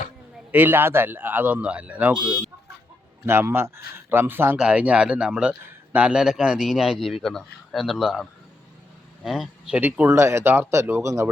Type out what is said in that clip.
ഇല്ല, അതല്ല, അതൊന്നും അല്ല. നമുക്ക് നമ്മ റംസാൻ കഴിഞ്ഞാൽ നമ്മൾ നല്ല ദീനായി ജീവിക്കണം എന്നുള്ളതാണ്. ശരിക്കുള്ള യഥാർത്ഥ ലോകം.